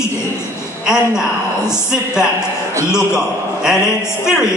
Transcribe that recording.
And now, sit back, look up, and experience.